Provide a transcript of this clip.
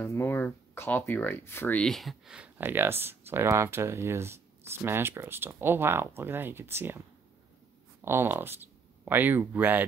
More copyright free, I guess. So I don't have to use Smash Bros. Stuff. Oh wow, look at that, you can see him. Almost. Why are you red?